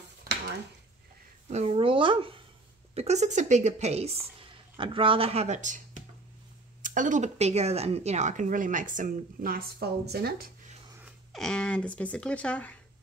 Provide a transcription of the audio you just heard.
My little ruler. Because it's a bigger piece, I'd rather have it a little bit bigger than, you know, I can really make some nice folds in it. And there's a piece of glitter.